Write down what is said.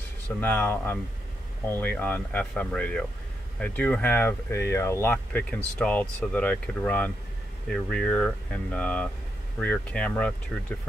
So now I'm only on FM radio. I do have a lockpick installed so that I could run a rear and rear camera to